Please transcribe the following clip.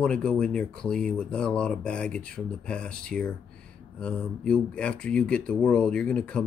Want to go in there clean with not a lot of baggage from the past here. After you get the world, you're going to come